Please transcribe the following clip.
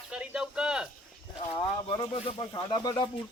કરી દઉં કે? હા, બરોબર છે, પણ ખાડા બાડા.